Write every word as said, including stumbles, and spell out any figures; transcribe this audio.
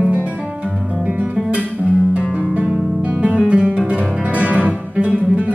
(no speech)